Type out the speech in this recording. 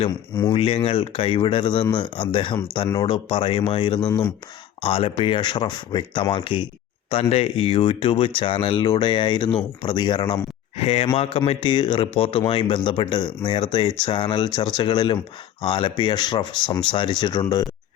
മൂല്യങ്ങൾ കൈവിടരുതെന്ന് അദ്ദേഹം തന്നോട് പറയുമായിരുന്നെന്നും ആലപ്പി അഷ്റഫ് വ്യക്തമാക്കി. തന്റെ യൂട്യൂബ് ചാനലിലൂടെയായിരുന്നു പ്രതികരണം. ഹേമ കമ്മിറ്റി റിപ്പോർട്ടുമായി ബന്ധപ്പെട്ട് നേരത്തെ ചാനൽ ചർച്ചകളിലും ആലപ്പി അഷ്റഫ് സംസാരിച്ചിട്ടുണ്ട്.